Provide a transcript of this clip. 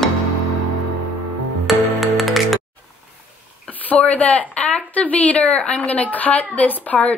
For the activator, I'm gonna cut this part.